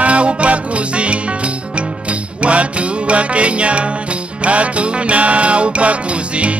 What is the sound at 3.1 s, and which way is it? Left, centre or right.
Music, right.